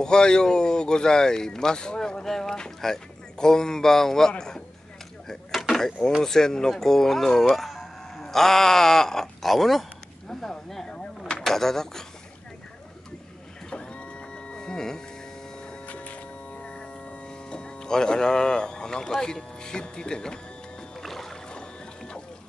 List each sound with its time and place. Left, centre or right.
0.0 s speech: centre
5.7 s speech: centre
11.0 s a sound: centre
13.7 s printer: centre
15.9 s mains hum: left
17.5 s speech: centre
21.0 s music: centre
21.5 s music: centre